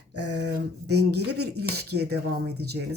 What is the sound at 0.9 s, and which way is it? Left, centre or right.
Speech, right.